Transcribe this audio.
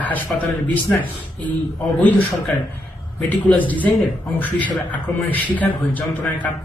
হাসপাতালের বিছনায় এই অবৈধ সরকারের মেটিকুলাস ডিজাইনের অংশ হিসেবে আক্রমণের শিকার হয়ে যন্ত্রণায়।